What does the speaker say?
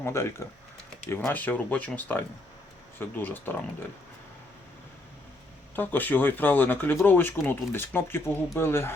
Моделька. І вона ще в робочому стані. Це дуже стара модель. Також його відправили на калібровочку, ну тут десь кнопки погубили.